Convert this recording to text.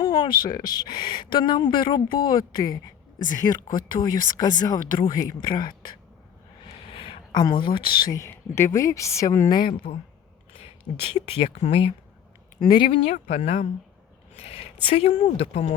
Можеш, то нам би роботи, з гіркотою сказав другий брат. А молодший дивився в небо. Дід, як ми, не рівня панам. Це йому допоможе.